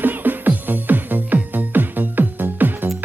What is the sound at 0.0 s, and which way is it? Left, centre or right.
Music, right.